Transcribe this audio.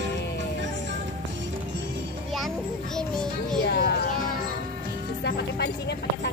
Diambil gini. Iya. Susah pakai pancingan, pakai tangan.